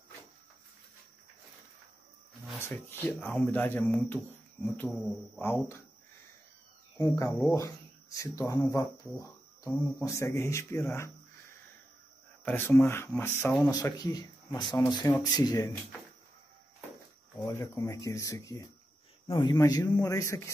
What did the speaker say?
Nossa, aqui a umidade é muito, muito alta. Com o calor se torna um vapor, então não consegue respirar. Parece uma sauna, só que uma sauna sem oxigênio. Olha como é que é isso aqui. Não, imagina morar isso aqui.